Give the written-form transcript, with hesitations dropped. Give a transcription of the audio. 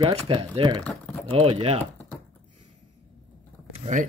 Scratch pad there. Oh yeah. All right.